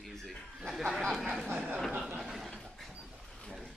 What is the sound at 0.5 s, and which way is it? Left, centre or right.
Speech, centre.